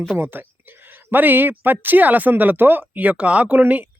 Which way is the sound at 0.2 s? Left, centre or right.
Right.